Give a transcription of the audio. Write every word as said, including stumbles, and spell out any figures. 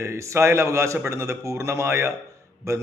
Israel അവകാശപ്പെടുന്നത് പൂർണ്ണമായ.